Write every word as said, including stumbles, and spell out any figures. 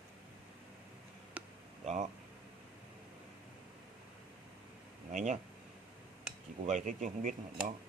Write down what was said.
Đó. Này nhá. Chỉ có vậy thôi chứ không biết đó.